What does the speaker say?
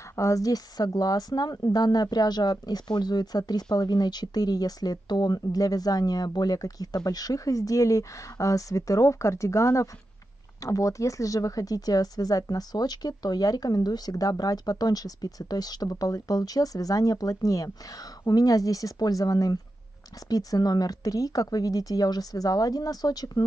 Здесь согласна, данная пряжа используется 3,5-4, если то для вязания более каких-то больших изделий, свитеров, кардиганов. Вот, если же вы хотите связать носочки, то я рекомендую всегда брать потоньше спицы, то есть чтобы получилось вязание плотнее. У меня здесь использованы спицы номер 3. Как вы видите, я уже связала один носочек.